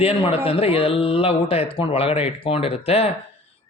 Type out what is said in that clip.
ಇದೇನು ಮಾಡುತ್ತೆ ಅಂದರೆ, ಎಲ್ಲ ಊಟ ಎತ್ಕೊಂಡು ಒಳಗಡೆ ಇಟ್ಕೊಂಡಿರುತ್ತೆ.